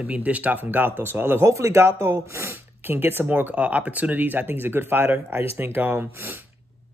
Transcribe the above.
Being dished out from Gatto. So look, hopefully Gatto can get some more opportunities. I think he's a good fighter. I just think